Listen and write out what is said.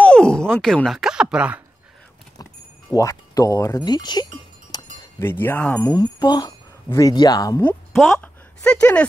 Anche una capra. 14. Vediamo un po', vediamo un po' se ce ne